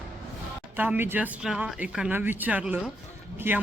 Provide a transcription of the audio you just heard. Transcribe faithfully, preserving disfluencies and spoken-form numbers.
आता आम्ही जस्ट एकांना विचारलं की.